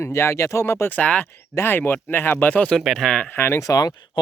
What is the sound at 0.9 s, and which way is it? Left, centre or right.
Speech, left.